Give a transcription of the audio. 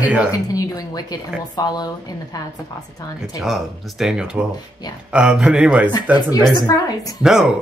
Will continue doing wicked and will follow in the paths of Hasatan. Good job. That's Daniel 12. Yeah. But anyways, that's amazing. You're surprised. No.